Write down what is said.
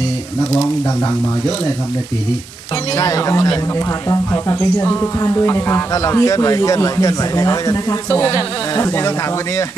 นักร้องดัง ๆ มาเยอะเลยครับในปีนี้ ใช่ครับใช่ นะคะต้องขอกราบเรียนเชิญทุกๆท่านด้วยนะคะ ถ้าเราเคลื่อนไหวเคลื่อนไหวเคลื่อนไหว สัญลักษณ์นะคะ สู้กัน นี่ต้องถามคนนี้